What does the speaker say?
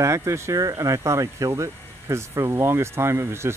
Back this year, and I thought I killed it because for the longest time it was just